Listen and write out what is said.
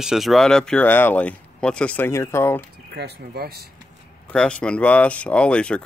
This is right up your alley. What's this thing here called? It's a Craftsman Vise. Craftsman Vise. All these are